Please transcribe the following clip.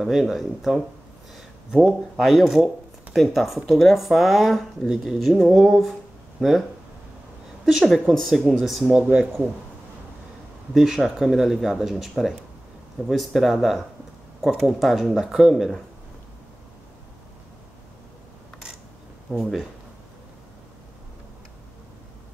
Vendo aí? Então, aí eu vou tentar fotografar, liguei de novo, né? Deixa eu ver quantos segundos esse modo eco deixa a câmera ligada, gente. Peraí. Eu vou esperar com a contagem da câmera. Vamos ver.